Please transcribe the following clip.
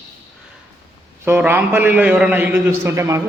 so రాంపల్లిలో ఎవరైనా ఇల్లు చూస్తుంటే మనకు